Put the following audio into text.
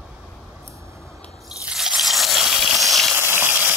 (no speech)